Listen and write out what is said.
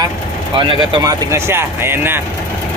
O, nag-automatic na siya. Ayan na.